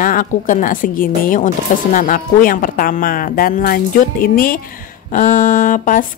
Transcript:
Aku kena segini untuk pesanan aku yang pertama. Dan lanjut ini pas.